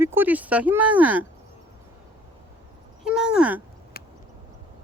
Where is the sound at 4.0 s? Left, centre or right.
Left.